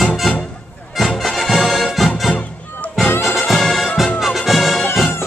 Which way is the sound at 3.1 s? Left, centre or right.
Left.